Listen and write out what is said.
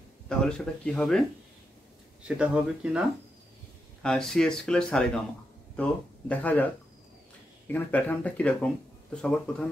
তাহলে সেটা কি হবে? সেটা হবে কি না সি স্কেলের সারেগামা। তো দেখা যাক এখানে প্যাটার্নটা কীরকম। তো সবার প্রথমে